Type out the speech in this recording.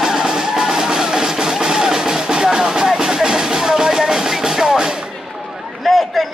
Io non penso che nessuno voglia l'estinzione, né.